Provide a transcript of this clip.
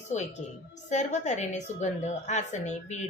सोय केली. सर्व तऱ्हेने सुगंध, आसने,